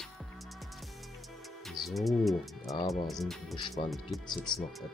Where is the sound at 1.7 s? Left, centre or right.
Centre.